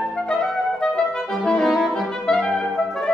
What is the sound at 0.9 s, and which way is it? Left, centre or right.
Brass instrument, centre.